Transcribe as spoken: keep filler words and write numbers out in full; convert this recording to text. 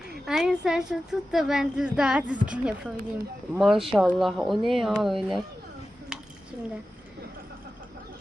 Anne, sen şunu tut da ben düz daha düzgün yapabileyim. Maşallah, o ne ya öyle? Şimdi.